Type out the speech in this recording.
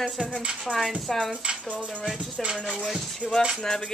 Sent him to find silence, gold and riches. There were no witches. He was navigator.